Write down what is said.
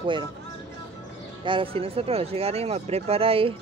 Cuero. Claro, si nosotros lo llegaríamos a preparar.